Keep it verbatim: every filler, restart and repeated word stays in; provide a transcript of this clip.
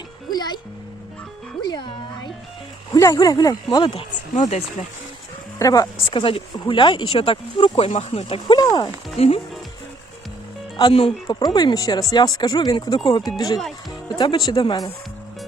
Гуляй. Гуляй. Гуляй, гуляй, гуляй. Молодець, молодець, гуляй. Треба сказати "гуляй" і ще так рукою махнути. Так, гуляй. Угу. А ну, попробуємо ще раз. Я скажу, він до кого підбіжить. Давай. До тебе чи до мене?